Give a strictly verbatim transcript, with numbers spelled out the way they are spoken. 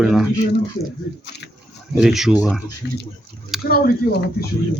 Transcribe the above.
Речуга. Вчера улетела за тысячу.